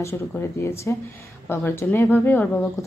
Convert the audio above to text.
শুরু করে দিয়েছে বাবার জন্য। এভাবে ওর বাবা কোথাও।